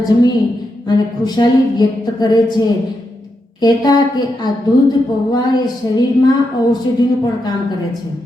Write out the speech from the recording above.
જમી અને ખુશાલી વ્યક્ત કરે છે. કહેતા કે આ દૂધ પૌવા એ શરીરમાં ઔષધિનું પણ કામ કરે છે.